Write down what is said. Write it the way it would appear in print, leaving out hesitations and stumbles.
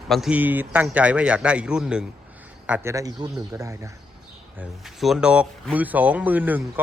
บางทีตั้งใจว่าอยากได้อีกรุ่นหนึ่ง อาจจะได้อีกรุ่นหนึ่งก็ได้นะ ส่วนดอกมือสองมือหนึ่งก็